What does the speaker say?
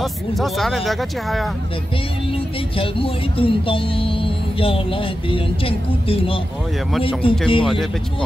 Txhob xav li ntawd koj tsis hais. Ntawm peb lub teb chaws muaj ib tug ntoo, yog lawv hais tias yog ntseej kub twg no. Yog muab tsoom ntsej muag thiab peb tsis pom.